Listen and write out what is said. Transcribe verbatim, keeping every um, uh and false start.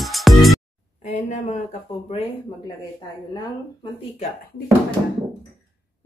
Ayan na mga kapobre, maglagay tayo ng mantika. Hindi pa pala.